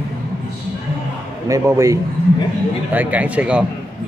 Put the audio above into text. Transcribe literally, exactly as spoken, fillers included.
Máy bao bì tại cảng Sài Gòn.